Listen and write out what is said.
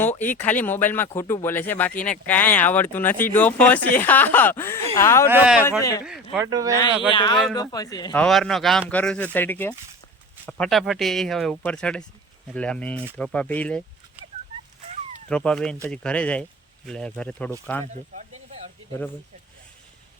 એ ખાલી મોબાઈલમાં ખોટું બોલે છે, બાકી એને કાંઈ આવડતું નથી. ડોફો છે, આવ ડોફો છે. ખોટું. ના, ઈ આવ ડોફો છે. સવારનો કામ કરું છું તડકે. ફટાફટ એ હવે ઉપર ચડે છે, એટલે અમે ત્રોપા પી લે, ત્રોપા પીને પછી ઘરે જાય, એટલે ઘરે થોડુંક કામ છે, બરોબર.